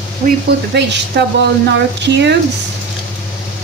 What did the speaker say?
We put vegetable Knorr cubes.